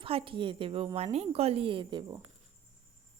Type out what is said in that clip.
ফাটিয়ে দেব, মানে গলিয়ে দেব।